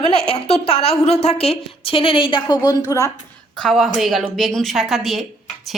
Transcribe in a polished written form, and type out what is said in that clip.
বেলা এত তাড়াহুড়ো থাকে ছেলের। এই দেখো বন্ধুরা, খাওয়া হয়ে গেল বেগুন শাখা দিয়ে।